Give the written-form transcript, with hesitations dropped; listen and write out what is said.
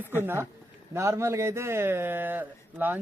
తీసుకున్నా. నార్మల్గా అయితే లాంచ్.